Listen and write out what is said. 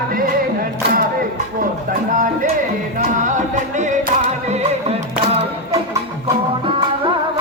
நானே நன்னா ஓ தன்னானே நானே நானே நன்னா. கோணார.